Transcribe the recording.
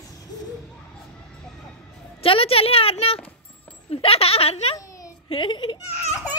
चलो चले आरना। आरना।